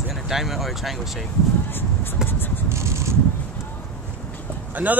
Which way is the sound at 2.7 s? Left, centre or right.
Right.